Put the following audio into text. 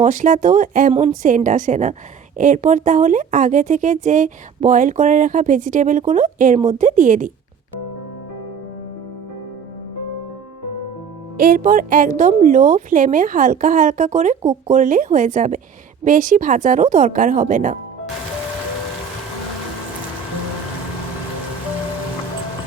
মশলাতেও এমন সেন্ট আসে না। এরপর তাহলে আগে থেকে যে বয়েল করে রাখা ভেজিটেবলগুলো এর মধ্যে দিয়ে দিই। এরপর একদম লো ফ্লেমে হালকা হালকা করে কুক করলেই হয়ে যাবে, বেশি ভাজারও দরকার হবে না।